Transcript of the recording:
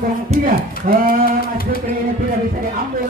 3. Mas Fikri ini tidak bisa diambil.